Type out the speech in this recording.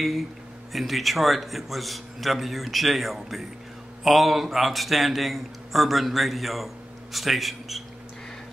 In Detroit, it was WJLB. All outstanding urban radio stations.